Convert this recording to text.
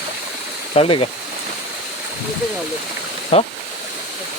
काढले का? हा.